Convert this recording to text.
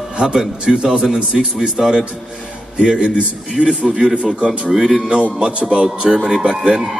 Happened 2006, we started here in this beautiful, beautiful country. We didn't know much about Germany back then.